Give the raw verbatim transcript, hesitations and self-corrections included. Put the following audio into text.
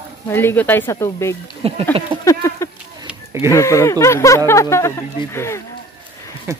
Maligo tayo sa tubig. Naghanap pa ng tubig. Wala naman tubig dito.